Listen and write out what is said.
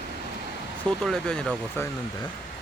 소돌해변이라고 써있는데.